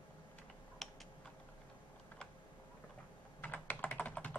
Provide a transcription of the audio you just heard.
(no speech)